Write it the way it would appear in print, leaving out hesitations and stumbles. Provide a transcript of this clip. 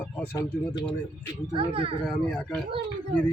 অশান্তির মধ্যে, মানে এই বুথের মধ্যে প্রায় আমি একা বেরিয়ে।